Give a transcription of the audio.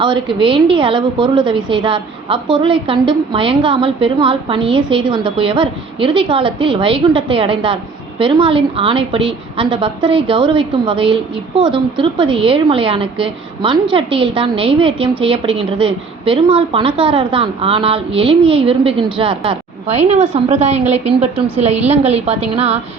அவருக்கு வேண்டிய அளவு பொருளுதவி செய்தார். அப்பொருளை கண்டும் மயங்காமல் பெருமாள் பணியே செய்து வந்த குயவர் இறுதி காலத்தில் வைகுண்டத்தை அடைந்தார். பெருமாளின் ஆணைப்படி அந்த பக்தரை கௌரவிக்கும் வகையில் இப்போதும் திருப்பதி ஏழுமலையானுக்கு மண் சட்டியில்தான் நெய்வேத்தியம் செய்யப்படுகின்றது. பெருமாள் பணக்காரர்தான், ஆனால் எளிமையை விரும்புகின்றார். வைணவ சம்பிரதாயங்களை பின்பற்றும் சில இல்லங்களில் பார்த்தீங்கன்னா,